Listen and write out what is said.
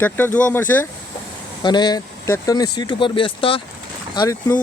Tractor જોવા મળશે અને ટ્રેક્ટરની સીટ ઉપર બેસતા આ રીતનું.